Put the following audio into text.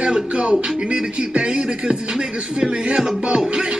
Hella cold. You need to keep that heater cause these niggas feeling hella bold.